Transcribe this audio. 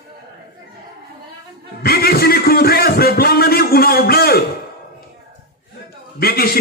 बिटिसिनि खुंथाया जोबलांनायनि उनावबो बिटिसि।